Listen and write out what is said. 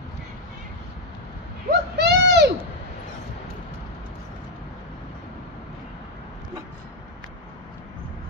Woohoo!